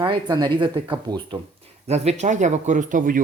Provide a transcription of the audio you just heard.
Нарізати капусту. Зазвичай я використовую